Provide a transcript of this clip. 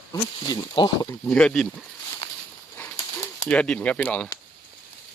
ดินโอ้เหยื่อดิน เหยื่อดินครับพี่น้อง